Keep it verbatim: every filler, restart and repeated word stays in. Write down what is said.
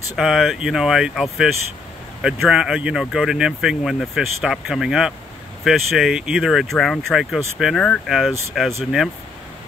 Uh, you know, I, I'll fish a drown, uh, you know, go to nymphing when the fish stop coming up. Fish a either a drowned trico spinner as, as a nymph,